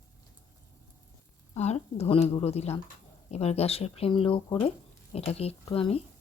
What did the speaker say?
আর ধনে গুঁড়ো দিলাম। এবার গ্যাসের ফ্লেম লো করে এটাকে একটু আমি